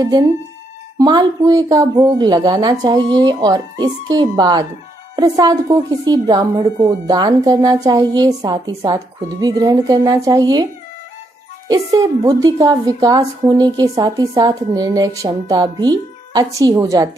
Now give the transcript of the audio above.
दिन मालपुए का भोग लगाना चाहिए और इसके बाद प्रसाद को किसी ब्राह्मण को दान करना चाहिए, साथ ही साथ खुद भी ग्रहण करना चाहिए। इससे बुद्धि का विकास होने के साथ ही साथ निर्णय क्षमता भी अच्छी हो जाती।